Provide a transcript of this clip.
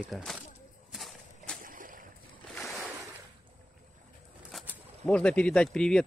Можно передать привет.